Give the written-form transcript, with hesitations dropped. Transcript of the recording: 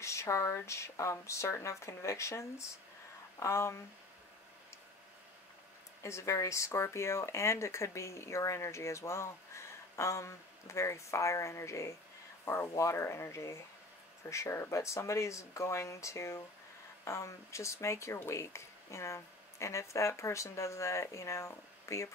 Charge, certain of convictions, is very Scorpio, and it could be your energy as well. Very fire energy or water energy for sure. But somebody's going to just make your week, you know. And if that person does that, you know, be